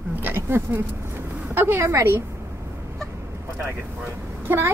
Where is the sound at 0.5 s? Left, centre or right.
Right.